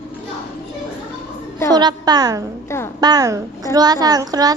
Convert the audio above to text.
소라빵, 빵, 크루아상, 크루아상.